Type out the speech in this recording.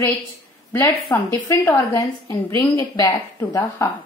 Rich blood from different organs and bring it back to the heart.